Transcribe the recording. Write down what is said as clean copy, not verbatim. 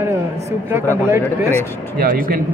Supracondyloid crest. Yeah, you can.